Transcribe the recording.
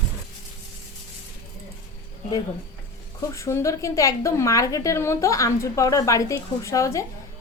দেখুন খুব সুন্দর কিন্তু একদম মার্কেটের মতো আমচুর পাউডার বাড়িতেই খুব সহজে।